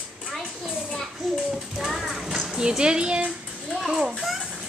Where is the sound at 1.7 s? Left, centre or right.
Centre.